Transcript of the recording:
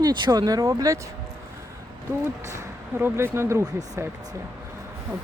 Нічого не роблять. Тут роблять на другій секції.